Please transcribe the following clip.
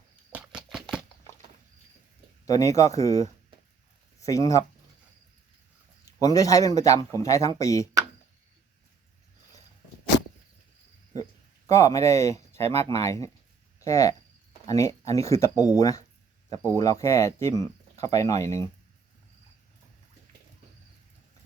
ตัวนี้ก็คือ ซิงค์ครับ ผมจะใช้เป็นประจำ ผมใช้ทั้งปี ก็ไม่ได้ใช้มากมาย แค่อันนี้คือตะปูนะ ตะปูเราแค่จิ้มเข้าไปหน่อยหนึ่ง